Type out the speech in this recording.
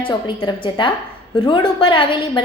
ચોકડી તરફ જતા રોડ ઉપર આવેલી.